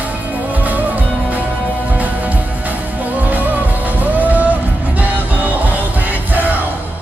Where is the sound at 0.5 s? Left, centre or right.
Right.